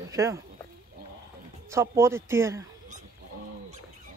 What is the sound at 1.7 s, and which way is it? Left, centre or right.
Speech, centre.